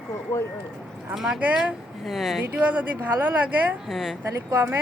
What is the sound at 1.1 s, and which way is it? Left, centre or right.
Speech, centre.